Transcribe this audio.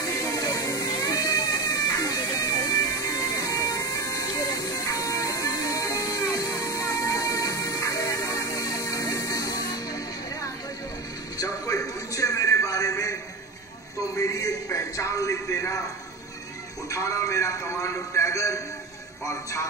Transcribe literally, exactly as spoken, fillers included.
जब कोई पूछे मेरे बारे में तो मेरी एक पहचान लिख देना, उठाना मेरा कमांडो टैगर और।